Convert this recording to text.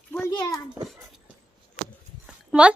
बोल दिया। বল।